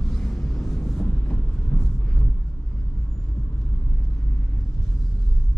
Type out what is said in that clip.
(no speech)